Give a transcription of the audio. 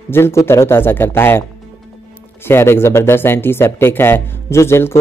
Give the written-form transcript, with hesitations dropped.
जिल्द को तरोताज़ा करता है। शहद एक ज़बरदस्त एंटीसेप्टिक है जो जिल्द को